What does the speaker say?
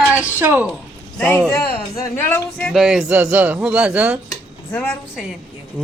Show દહીં મેળવવું છે. દહીં જ જ હું બા જ. જવારું છે એમ કે.